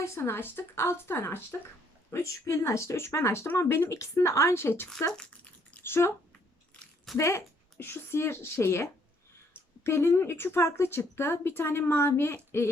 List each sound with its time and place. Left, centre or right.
0.0 s a woman's voice: left
2.2 s speech: left
7.2 s a woman's voice: left